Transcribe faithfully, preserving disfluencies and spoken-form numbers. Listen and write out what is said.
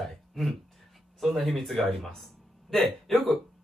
うん。そんな秘密があります。で、よく